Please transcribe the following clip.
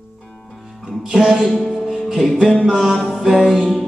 And cave, cave in my face.